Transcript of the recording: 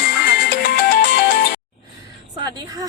สวัสดีค่ะ